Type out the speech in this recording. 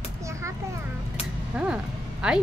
यहाँ पे। हाँ, आई।